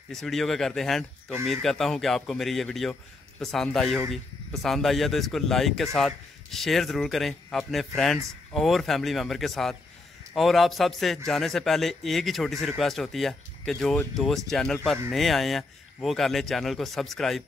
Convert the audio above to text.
इस वीडियो का करते हैं। तो उम्मीद करता हूँ कि आपको मेरी ये वीडियो पसंद आई होगी। पसंद आई है तो इसको लाइक के साथ शेयर ज़रूर करें अपने फ्रेंड्स और फैमिली मेम्बर के साथ। और आप सबसे जाने से पहले एक ही छोटी सी रिक्वेस्ट होती है कि जो दोस्त चैनल पर नए आए हैं वो कर लें चैनल को सब्सक्राइब।